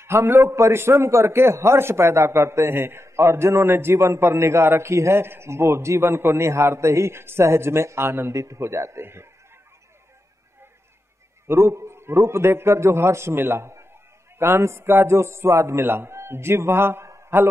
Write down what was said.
हम लोग परिश्रम करके हर्ष पैदा करते हैं और जिन्होंने जीवन पर निगाह रखी है वो जीवन को निहारते ही सहज में आनंदित हो जाते हैं। रूप देखकर जो हर्ष मिला, कान का जो स्वाद मिला, जिह्वा।